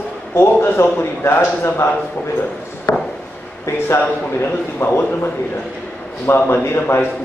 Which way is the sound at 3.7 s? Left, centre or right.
Left.